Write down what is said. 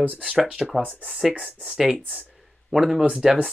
Stretched across 6 states. One of the most devastating.